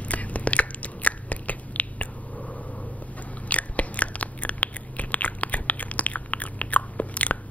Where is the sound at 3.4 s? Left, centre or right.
Left.